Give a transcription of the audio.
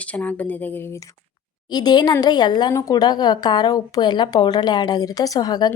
ಎಷ್ಟು ಚೆನ್ನಾಗಿ ಬಂದಿದೆ ಗ್ರೇವಿದು. ಇದೇನಂದರೆ ಎಲ್ಲನೂ ಕೂಡ ಖಾರ ಉಪ್ಪು ಎಲ್ಲ ಪೌಡ್ರಲ್ಲಿ ಆ್ಯಡ್ ಆಗಿರುತ್ತೆ. ಸೊ ಹಾಗಾಗಿ.